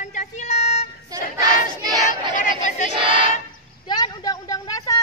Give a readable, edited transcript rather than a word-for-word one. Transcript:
Pancasila serta setia kepada Pancasila dan Undang-Undang Dasar.